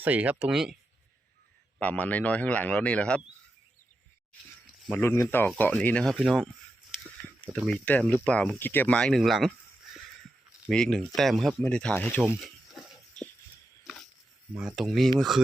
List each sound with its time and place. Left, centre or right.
0.0 s speech: centre
1.8 s a man's voice: centre
4.9 s a man's voice: left; by 6.1 s centre
6.1 s speech: centre
7.2 s a sound: centre
7.7 s a man's voice: centre
8.5 s speech: left
9.1 s speech: centre
10.7 s speech: centre
11.6 s a man's voice: centre
13.2 s music: centre
13.8 s a sound: centre
14.8 s speech: centre